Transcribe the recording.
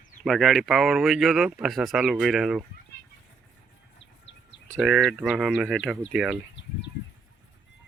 બા ગાડી પાવર વહી ગયો તો પાછા ચાલુ કર્યા તો સેટમાં સામે હેઠા સુધી હાલે.